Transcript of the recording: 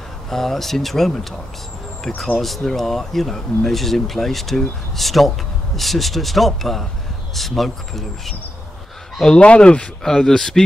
since Roman times, because there are, you know, measures in place to stop smoke pollution. A lot of the speakers.